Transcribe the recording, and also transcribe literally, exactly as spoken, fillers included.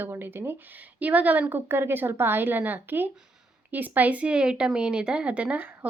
ತೊಗೊಂಡಿದ್ದೀನಿ. ಇವಾಗ ಒಂದು ಕುಕ್ಕರ್ಗೆ ಸ್ವಲ್ಪ ಆಯಿಲನ್ನು ಹಾಕಿ ಈ ಸ್ಪೈಸಿ ಐಟಮ್ ಏನಿದೆ ಅದನ್ನು.